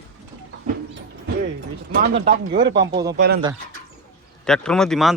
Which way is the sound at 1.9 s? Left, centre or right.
Right.